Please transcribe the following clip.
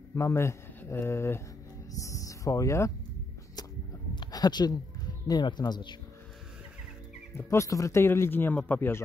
Mamy swoje. Znaczy, nie wiem, jak to nazwać. Po prostu w tej religii nie ma papieża.